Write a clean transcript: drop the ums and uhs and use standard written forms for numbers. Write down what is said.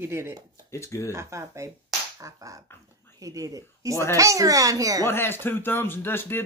You did it. It's good. High five, babe. High five. He did it. He's the king around here. What has two thumbs and just did